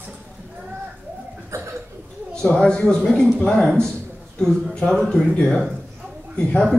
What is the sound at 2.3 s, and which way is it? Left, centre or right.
A man's voice, centre.